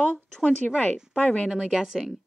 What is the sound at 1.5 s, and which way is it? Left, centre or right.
Speech, centre.